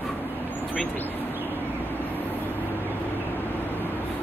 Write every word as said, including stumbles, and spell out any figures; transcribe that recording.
Twenty.